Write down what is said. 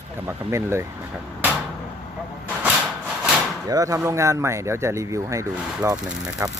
ขมักเขม้นเลยนะครับ เดี๋ยวเราทำโรงงานใหม่เดี๋ยวจะรีวิวให้ดูอีกรอบหนึ่งนะครับ